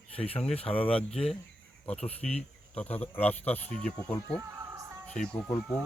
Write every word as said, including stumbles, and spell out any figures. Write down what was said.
সেই সঙ্গে সারা রাজ্যে পথশ্রী তথা রাস্তাশ্রী যে প্রকল্প, সেই প্রকল্প।